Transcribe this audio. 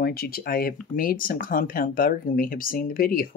I have made some compound butter. You may have seen the video.